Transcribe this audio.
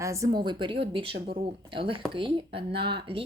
Зимовий період більше беру легкий, на